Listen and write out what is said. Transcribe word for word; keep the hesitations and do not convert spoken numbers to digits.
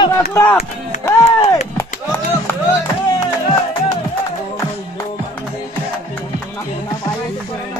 Kurang. Hey!